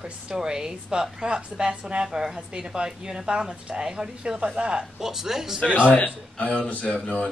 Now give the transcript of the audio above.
Stories, but perhaps the best one ever has been about you and Obama today. How do you feel about that? What's this? I honestly have no